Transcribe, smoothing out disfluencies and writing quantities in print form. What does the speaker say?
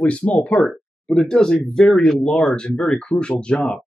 Small part, but it does a very large and very crucial job.